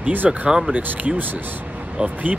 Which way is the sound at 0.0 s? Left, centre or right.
Right.